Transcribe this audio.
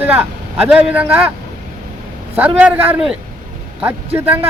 అదేవిధంగా సర్వేర్ గారిని ఖచ్చితంగా.